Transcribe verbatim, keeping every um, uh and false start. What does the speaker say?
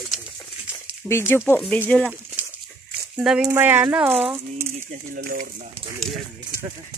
Video po, video lang. Ang daming mayana oh. Iniingit niya sila Lorna. Tuloy yan eh.